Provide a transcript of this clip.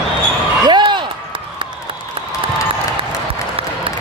Yeah!